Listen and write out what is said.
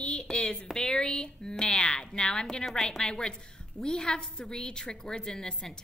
He is very mad. Now I'm going to write my words. We have three trick words in this sentence.